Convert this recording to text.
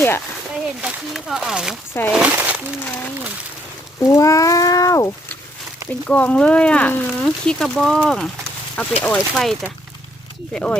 ไปเห็นตะกี้เขาเอา ใส่ นี่ไง ว้าว เป็นกองเลยอ่ะ ขี้กระบอง เอาไปอ่อยไฟจ้ะ ไปอ่อย